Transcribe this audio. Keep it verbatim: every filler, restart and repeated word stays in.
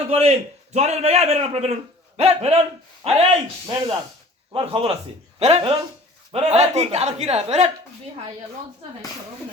করেন জ্বরের বেগা বেরোন, আপনার বেরোন। বেরোন। বেরোন। আরে এই ম্যানেজার, তোমার খবর আছে। বেরোন। বেরোন, বেরোন। আবার কি, আবার কি না, বেরোন। বেহাইয়া, লজ্জা নাই, শরম নাই।